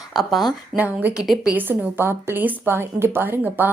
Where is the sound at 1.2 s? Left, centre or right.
Centre.